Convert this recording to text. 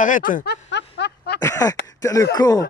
Arrête. T'es le con.